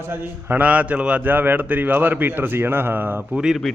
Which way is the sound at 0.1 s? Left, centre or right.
Right.